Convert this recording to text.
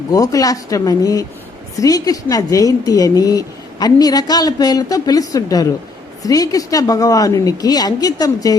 గోకులాష్టమని, శ్రీకృష్ణ జయంతి అని అన్ని రకాల పేర్లతో పిలుస్తుంటారు. శ్రీకృష్ణ భగవానునికి అంకితం.